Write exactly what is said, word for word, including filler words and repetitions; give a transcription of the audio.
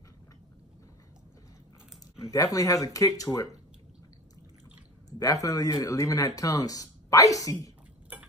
It definitely has a kick to it. Definitely leaving that tongue spicy.